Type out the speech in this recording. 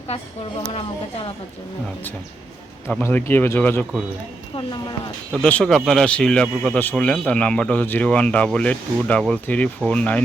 কাজ করবো আমার আম্মুকে চালাবার জন্য। আচ্ছা, তো আপনার সাথে কীভাবে যোগাযোগ করবে? ফোন নাম্বার আমার। তো দর্শক, আপনারা শিউলি আপুর কথা শুনলেন, তার নাম্বারটা হচ্ছে 018823349।